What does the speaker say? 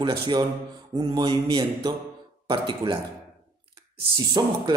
Un movimiento particular. Si somos